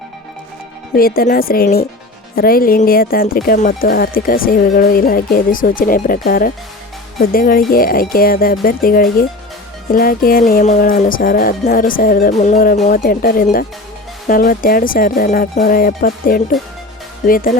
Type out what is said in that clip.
ವೇತನ ಶ್ರೇಣಿ: rail India ತಾಂತ್ರಿಕ ಮತ್ತು ಆರ್ಥಿಕ ಸೇವೆಗಳು ಇಲಾಖೆ ಅಧಿಸೂಚನೆ ಪ್ರಕಾರ ಹುದ್ದೆಗಳಿಗೆ ಆಯ್ಕೆಯಾದ ಅಭ್ಯರ್ಥಿಗಳಿಗೆ ಇಲಾಖೆಯ ನಿಯಮಗಳ ಅನುಸಾರ 16,338ರಿಂದ 42,478 ವೇತನ.